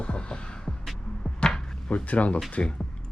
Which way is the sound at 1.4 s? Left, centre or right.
Centre.